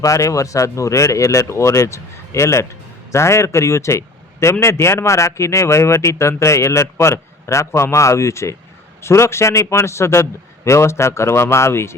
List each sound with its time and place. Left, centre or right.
0.0 s a man's voice: left